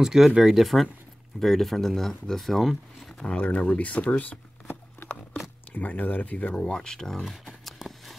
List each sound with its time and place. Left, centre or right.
0.0 s speech: centre
3.1 s a sound: centre
3.3 s speech: left
4.2 s a sound: left
5.7 s speech: left
6.3 s speech: centre